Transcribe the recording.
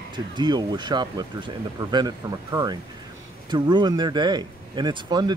to deal with shoplifters and to prevent it from occurring, to ruin their day. And it's fun to